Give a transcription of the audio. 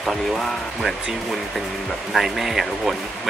ตอนนี้ว่าเหมือนจีฮุนเป็นแบบนายแม่อะทุกคนเหมื